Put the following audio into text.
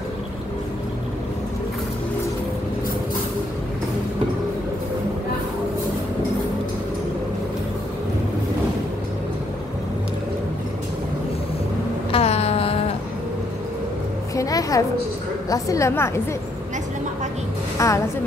Can I have nasi lemak, is it? Nasi lemak pagi. Ah, nasi.